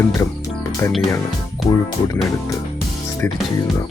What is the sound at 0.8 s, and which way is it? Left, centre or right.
Speech, centre.